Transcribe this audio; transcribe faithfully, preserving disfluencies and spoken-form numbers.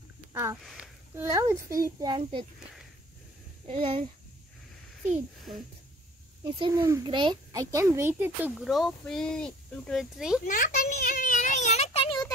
Ah, now it's fully planted. Uh, seed, friends. Isn't it great? I can't wait it to grow fully into a tree. நான் தண்ணி எனக்கு தண்ணி.